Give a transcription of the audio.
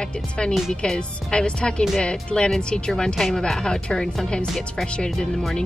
It's funny because I was talking to Landon's teacher one time about how Turin sometimes gets frustrated in the morning.